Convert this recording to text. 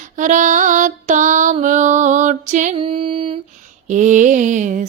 రక్తమోడ్చెన్.